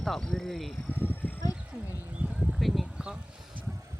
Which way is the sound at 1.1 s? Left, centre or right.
Left.